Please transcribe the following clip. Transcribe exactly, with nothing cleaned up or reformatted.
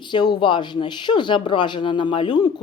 Уважно, що зображено на малюнку.